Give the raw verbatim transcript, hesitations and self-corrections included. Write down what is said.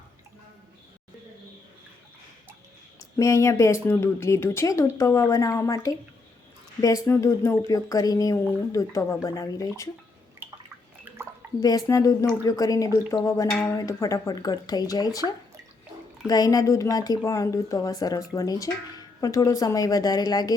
મેં અહીંયા ભેંસનું દૂધ લીધું છે દૂધ પૌવા બનાવવા માટે. ભેંસનું દૂધનો ઉપયોગ કરીને હું દૂધ પૌવા બનાવી રહી છું. ભેંસના દૂધનો ઉપયોગ કરીને દૂધ પૌવા બનાવવામાં આવે તો ફટાફટ ઘટ થઈ જાય છે. ગાયના દૂધમાંથી પણ દૂધ પૌવા સરસ બને છે, પણ થોડો સમય વધારે લાગે.